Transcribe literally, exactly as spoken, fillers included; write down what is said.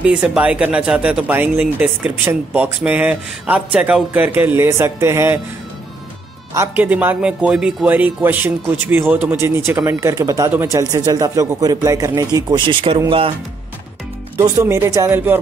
भी इसे बाय करना चाहते हैं तो buying link description box में है, आप चेकआउट करके ले सकते हैं। आपके दिमाग में कोई भी क्वेरी, क्वेश्चन कुछ भी हो तो मुझे नीचे कमेंट करके बता दो, मैं जल्द से जल्द आप लोगों को रिप्लाई करने की कोशिश करूंगा। दोस्तों मेरे चैनल पे और।